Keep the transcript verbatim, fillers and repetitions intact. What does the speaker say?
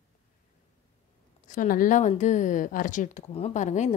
So நல்லா வந்து அரைச்சி எடுத்துக்கோங்க. பாருங்கள், இந்த